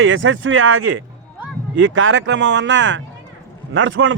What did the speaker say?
ಯಶಸ್ವಿಯಾಗಿ ಈ ಕಾರ್ಯಕ್ರಮವನ್ನು ನಡ್ಸ್ಕೊಂಡು.